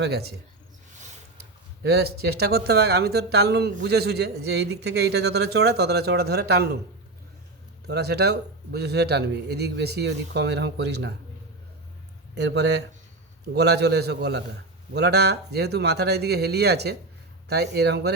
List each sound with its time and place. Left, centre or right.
0.0 s speech: right
1.8 s speech: right
7.9 s speech: right
12.3 s speech: right